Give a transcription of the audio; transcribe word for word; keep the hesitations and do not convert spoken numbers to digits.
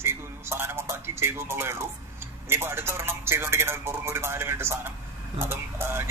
ചെയ്തു, ഒരു സാധനം ഉണ്ടാക്കി ചെയ്തു എന്നുള്ളതേ ഉള്ളൂ. ഇനിയിപ്പോ അടുത്ത ഒരെണ്ണം ചെയ്തുകൊണ്ടിരിക്കുന്ന ഒരു നുറുങ്ങ് ഒരു നാല് മിനിറ്റ് സാധനം, അതും.